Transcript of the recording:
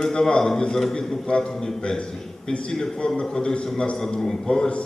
Видавали ні заробітну плату, ні пенсію. Пенсійний фонд знаходився у нас на другому поверсі.